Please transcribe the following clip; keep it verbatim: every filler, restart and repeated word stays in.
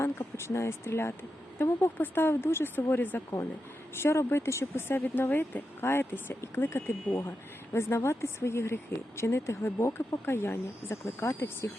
Починає стріляти. Тому Бог поставив дуже суворі закони. Що робити, щоб усе відновити? Каятися і кликати Бога, визнавати свої гріхи, чинити глибоке покаяння, закликати всіх.